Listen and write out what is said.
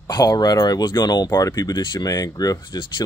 All right, what's going on, party people? This your man Griff, just chilling.